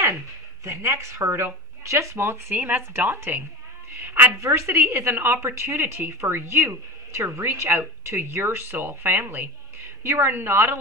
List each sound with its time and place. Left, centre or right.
0.7 s speech: right
2.5 s speech: right
4.4 s speech: right
5.1 s speech: right